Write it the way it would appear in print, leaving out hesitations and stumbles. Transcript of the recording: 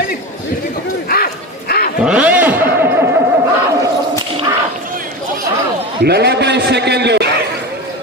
40 సెకండ్లు.